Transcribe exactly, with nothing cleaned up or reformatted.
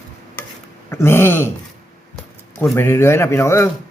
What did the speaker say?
นี่ คนไปเรื่อยๆนะพี่น้องเออ